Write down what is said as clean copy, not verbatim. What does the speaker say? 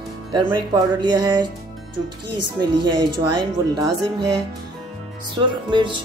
Turmeric powder लिया है, चुटकी इसमें ली है अजवाइन, वो लाजिम है। सुर्ख मिर्च।